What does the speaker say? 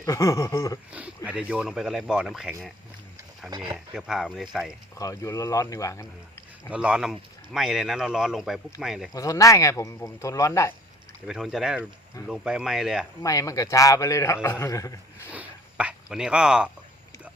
อาจจะโยนลงไปก็ได้บ่อน้ำแข็งอะทำไงเสื้อผ้าไม่ได้ใส่ ขออยู่ร้อนๆดีกว่างั้น ร้อนๆน่ะไหม้เลยนะร้อนๆลงไปปุ๊บไหม้เลย ผมทนได้ไงผมทนร้อนได้ จะไปทนจะได้ลงไปไหม้เลยอะ ไม่มันก็ชาไปเลยนะ เออ ไปวันนี้ก็